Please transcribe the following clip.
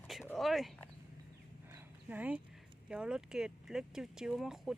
เอ้ย ไหน เดี๋ยวรถเกรดเล็กจิ๋วๆมาขุด